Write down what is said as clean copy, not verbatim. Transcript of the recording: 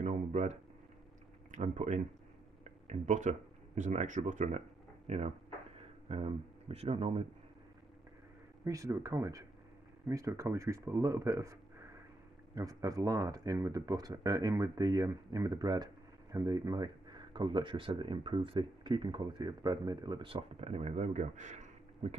Normal bread and put in butter, there's some extra butter in it, you know, which you don't normally. We used to do at college. We used to put a little bit of lard in with the butter, in with the bread, and my college lecturer said it improved the keeping quality of the bread and made it a little bit softer. But anyway, there we go. We